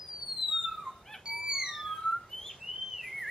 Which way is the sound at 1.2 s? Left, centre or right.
Centre.